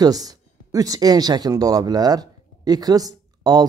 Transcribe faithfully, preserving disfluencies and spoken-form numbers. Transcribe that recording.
X üç N şəklində ola bilər. X altı.